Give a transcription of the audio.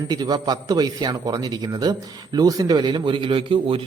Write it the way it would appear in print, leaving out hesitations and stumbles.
2 രൂപ 10 പൈസയാണ് കുറഞ്ഞിരിക്കുന്നത്. ലൂസിന്റെ വിലയിലും ഒരു കിലോയ്ക്ക് 1